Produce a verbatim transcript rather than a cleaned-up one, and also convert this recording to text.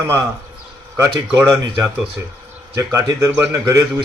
કાઠી ઘોડાની જાતો છે, જે કાઠી દરબારને ઘરે જ.